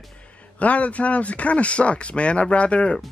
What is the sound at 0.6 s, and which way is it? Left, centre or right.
Speech, left.